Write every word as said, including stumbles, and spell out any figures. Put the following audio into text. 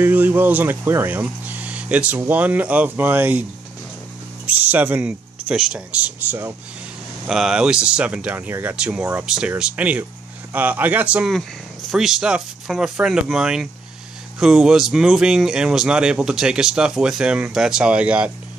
Really well as an aquarium. It's one of my seven fish tanks, so uh, at least a seven down here. I got two more upstairs. Anywho, uh, I got some free stuff from a friend of mine who was moving and was not able to take his stuff with him. That's how I got.